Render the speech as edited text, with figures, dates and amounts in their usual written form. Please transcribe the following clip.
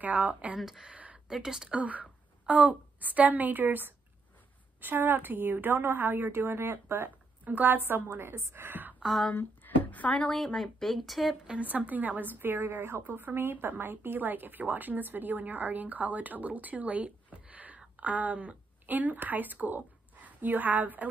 Out, and they're just, oh, STEM majors, shout out to you. Don't know how you're doing it, but I'm glad someone is. Finally, my big tip, and something that was very, very helpful for me, but might be like if you're watching this video and you're already in college, a little too late. In high school, you have, at